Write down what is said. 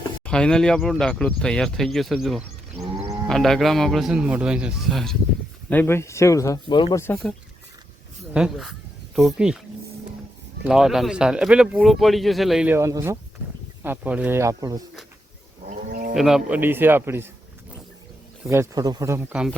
Finally આપણો ડાકલો તૈયાર થઈ ગયો છે. જો, આ ડાકલામાં આપણે છે ને મોઢવાની છે સર. નહીં ભાઈ, સેવું છે? બરોબર છે કે? હે ટોપી લાવો તાન સાર. એ પેલો પૂળો પડી ગયો છે, લઈ લેવાનો છે. આ પડે આપણો, એના ડીશે આપણી છે. તો ગાઈસ, ફટોફટ કામ.